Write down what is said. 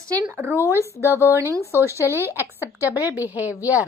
Rules governing socially acceptable behaviour.